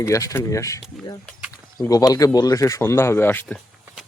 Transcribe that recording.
গ্যাসটা নিয়ে আসি। গোপালকে বললে সে সন্ধ্যা হবে আসতে।